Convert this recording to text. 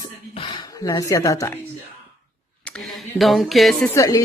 L'assiette à terre. Donc, c'est ça. Les